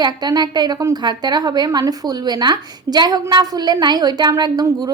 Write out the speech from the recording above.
একটা না একটা এরকম ঘাড়তেরা হবে, মানে ফুলবে না। যাই হোক, না ফুললে নাই, ওইটা আমরা একদম গুঁড়ো।